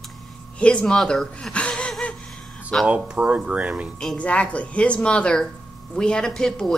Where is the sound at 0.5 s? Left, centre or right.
Centre.